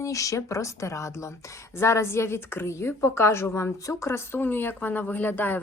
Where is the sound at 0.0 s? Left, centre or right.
Left.